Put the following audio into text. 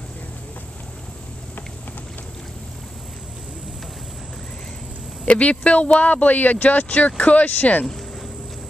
If you feel wobbly, adjust your cushion.